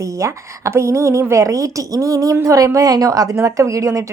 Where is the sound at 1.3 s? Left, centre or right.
Right.